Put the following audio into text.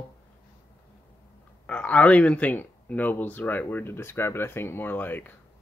I don't even think noble's the right word to describe it. I think more like